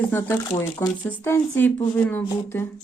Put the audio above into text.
Приблизно такої консистенції повинно бути.